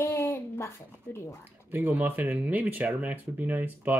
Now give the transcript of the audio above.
And Muffin. Who do you want? Bingo Muffin and maybe Chattermax would be nice, but